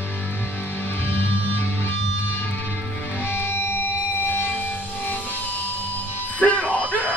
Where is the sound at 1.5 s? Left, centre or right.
Left.